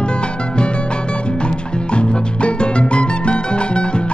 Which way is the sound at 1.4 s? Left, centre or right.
Left.